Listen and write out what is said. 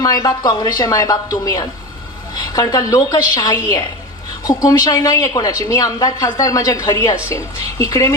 मायबाप, काँग्रेसचे मायबाप तुम्ही आहात, कारण का लोकशाही आहे, हुकुमशाही नाही आहे कोणाची. मी आमदार खासदार माझ्या घरी असेल, इकडे मी.